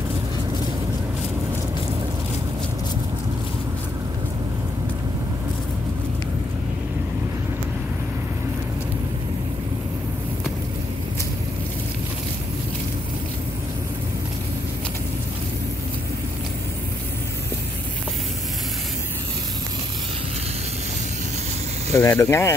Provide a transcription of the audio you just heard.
Đường này được ngắn.